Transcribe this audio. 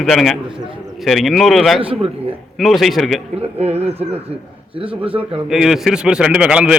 தானுங்க. சரிங்க. இன்னொரு சைஸ் இருக்குது. இது சிறுசு பெருசு ரெண்டுமே கலந்து.